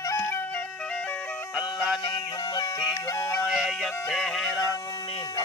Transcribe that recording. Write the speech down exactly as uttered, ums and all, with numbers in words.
अल्लाह नी उम्मती आए ये तेरा।